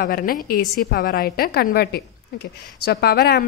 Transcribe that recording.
പവറിനെ AC പവറായിട്ട് convert ചെയ്യും. Okay, so power.